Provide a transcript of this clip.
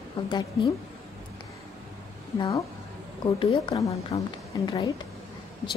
of that name. Now go to your command prompt and write.